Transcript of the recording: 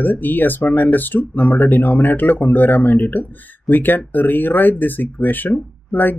ഈ S1 and S2 നമ്മളുടെ ഡിനോമിനേറ്ററിൽ കൊണ്ടുവരാൻ വേണ്ടിയിട്ട് we can rewrite this equation like.